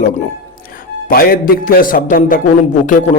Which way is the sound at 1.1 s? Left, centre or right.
Left.